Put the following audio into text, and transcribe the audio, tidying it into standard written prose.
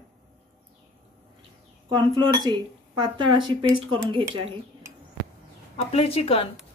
कॉर्नफ्लोअरची पातळ अशी पेस्ट करून घ्यायची आहे. आपले चिकन.